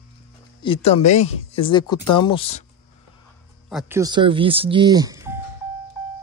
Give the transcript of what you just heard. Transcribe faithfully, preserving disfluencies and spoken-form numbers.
E também executamos aqui o serviço de